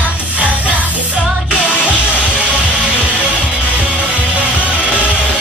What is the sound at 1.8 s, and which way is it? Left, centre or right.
Music, right.